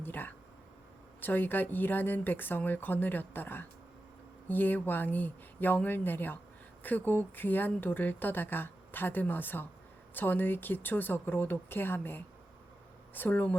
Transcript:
저희가 일하는 백성을 거느렸더라. 이에 왕이 영을 내려 크고 귀한 돌을 떠다가 다듬어서 전의 기초석으로 놓게 하매 솔로몬.